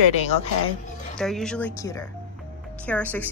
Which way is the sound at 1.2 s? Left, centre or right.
Centre.